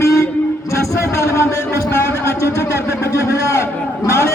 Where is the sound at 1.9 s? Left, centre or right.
Left.